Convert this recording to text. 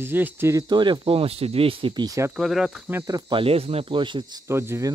Здесь территория полностью 250 квадратных метров, полезная площадь 190.